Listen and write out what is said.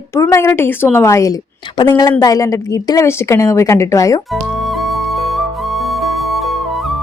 ഇപ്പോഴും ഭയങ്കര ടേസ്റ്റ് തോന്നുന്ന വായിൽ. അപ്പോൾ നിങ്ങൾ എന്തായാലും എന്റെ വീട്ടിലെ വിഷുക്കണി ഒന്ന് പോയി കണ്ടിട്ട് വായോ.